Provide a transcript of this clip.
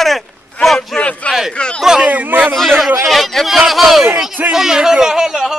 Fuck you. Fuck you, money, nigga. And for the hoes. Hold up.